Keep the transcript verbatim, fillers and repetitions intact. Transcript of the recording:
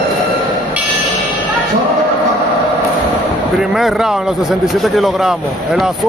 Primer round en los sesenta y siete kilogramos. El azul.